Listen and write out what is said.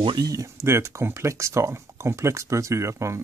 Det är ett komplext tal. Komplext betyder att man